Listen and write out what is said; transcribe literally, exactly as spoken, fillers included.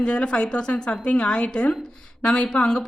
செஞ்சதில் five thousand something ஆகிட்டு நம்ம இப்போ அங்கே.